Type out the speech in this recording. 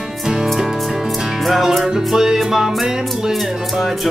And I learned to play my mandolin on my